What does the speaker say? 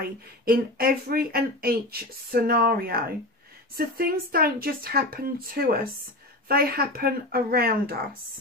in every and each scenario. So things don't just happen to us, they happen around us.